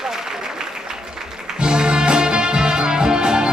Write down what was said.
(no speech)